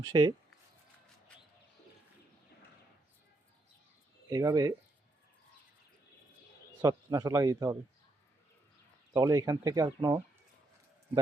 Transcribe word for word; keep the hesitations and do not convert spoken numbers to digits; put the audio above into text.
অংশে এইভাবে ছত্রাকনাশক লাগিয়ে দিতে হবে, তাহলে এখান থেকে আর কোনো।